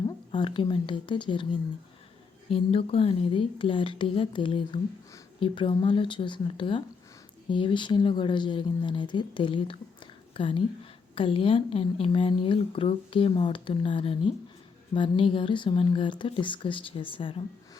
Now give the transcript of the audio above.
Argument అయితే జరిగింది. ఎందుకు అనేది క్లారిటీగా తెలీదు. ఈ ప్రోమోలో చూసినట్టుగా ఏ విషయంలో గొడవ జరిగింది అనేది తెలీదు. కానీ Kalyan and Emmanuel group game ఆడుతున్నారని Bharani garu Suman గారితో డిస్కస్ చేశారు.